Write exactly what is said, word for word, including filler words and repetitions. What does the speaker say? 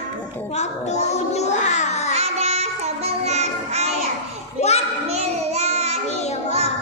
Waktu duha ada sebelas ayat. Bismillahirrahmanirrahim.